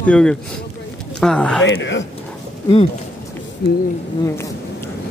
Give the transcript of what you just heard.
Junge. Ah.